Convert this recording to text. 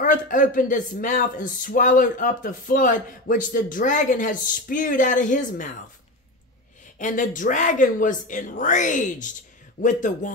Earth opened its mouth and swallowed up the flood which the dragon had spewed out of his mouth. And the dragon was enraged with the